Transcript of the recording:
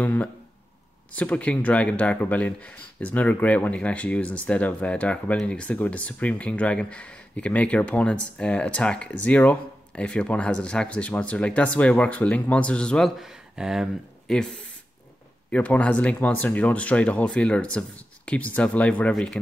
Super King Dragon Dark Rebellion is another great one you can actually use instead of Dark Rebellion. You can still go with the Supreme King Dragon. You can make your opponent's attack 0 if your opponent has an attack position monster. Like, that's the way it works with Link monsters as well. If your opponent has a Link monster and you don't destroy the whole field, or it keeps itself alive, whatever, you can